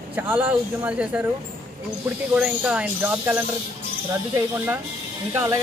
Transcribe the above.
చాలా ఉద్యమాలు చేశారు. ఇప్పటికీ కూడా ఇంకా ఆయన జాబ్ క్యాలెండర్ రద్దు చేయకుండా ఇంకా అలాగే.